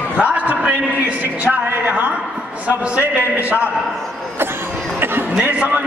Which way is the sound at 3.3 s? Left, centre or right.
Right.